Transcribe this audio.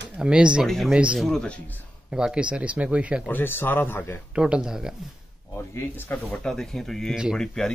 Amazing amazing, खूबसूरत चीज। वाकई सर, इसमें कोई शक और ये सारा धागा है, टोटल धागा। और ये इसका दुपट्टा देखें तो ये बड़ी प्यारी।